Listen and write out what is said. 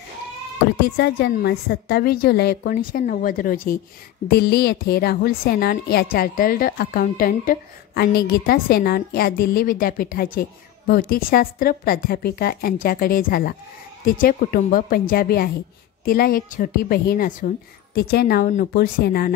कृतीचा जन्म 27 जुलै 1990 रोजी दिल्ली येथे राहुल सेनॉन या चार्टर्ड अकाउंटंट आणि गीता सेनॉन या दिल्ली विद्यापीठाचे भौतिकशास्त्र प्राध्यापिका यांच्याकडे झाला. तिचे कुटुंब पंजाबी आहे. तिला एक छोटी बहीण असून तिचे नाव नुपूर सेनॉन.